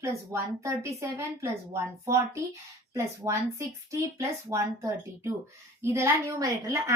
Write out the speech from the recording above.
plus 137 plus 140 plus 160 plus 132. இதெல்லாம் நியூமரேட்டர்ல.